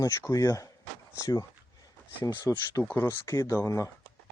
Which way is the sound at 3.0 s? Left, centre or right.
Left.